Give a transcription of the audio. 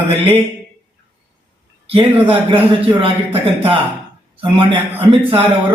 ಕೇಂದ್ರದ ಗೃಹ ಸಚಿವರಾಗಿರ್ತಕ್ಕಂಥ ಸನ್ಮಾನ್ಯ ಅಮಿತ್ ಶಾ ಅವರು.